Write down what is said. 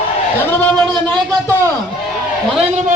చంద్రబాబు నాయుడు గారి నాయకత్వం, నరేంద్ర మోడీ.